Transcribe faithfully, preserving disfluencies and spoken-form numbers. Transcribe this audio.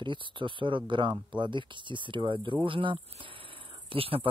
тридцать — сто сорок грамм. Плоды в кисти созревают дружно. Отлично.